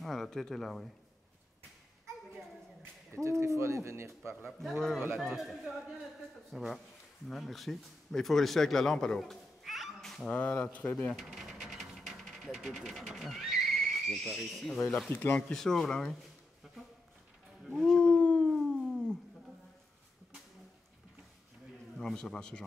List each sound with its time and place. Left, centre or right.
0.0 s speech: centre
3.1 s speech: right
4.5 s speech: centre
11.1 s a sound: centre
14.2 s speech: centre
16.6 s a sound: centre
17.6 s wild animals: centre
17.9 s howl: centre
21.9 s speech: centre